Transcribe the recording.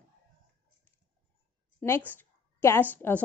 Next, cash.